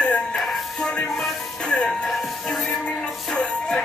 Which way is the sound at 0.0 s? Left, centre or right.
Centre.